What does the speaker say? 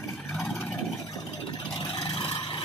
(no speech)